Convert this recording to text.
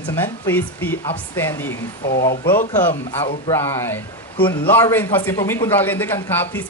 Gentlemen, please be upstanding for welcome our bride คุณลอเรนขอเสียงปรบมือให้คุณลอเรนด้วยกันครับ Please.